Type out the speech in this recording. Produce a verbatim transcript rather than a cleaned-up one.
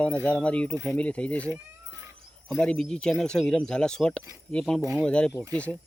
હજાર અમારી YouTube family થઈ જશે. અમારી બીજી ચેનલ છે વિરમ ઝાલા શોર્ટ, એ પણ બહુ વધારે પહોંચી છે.